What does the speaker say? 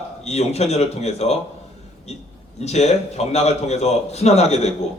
이 용천혈을 통해서 인체의 경락을 통해서 순환하게 되고.